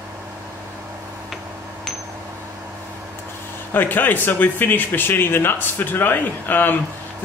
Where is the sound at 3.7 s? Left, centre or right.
Left.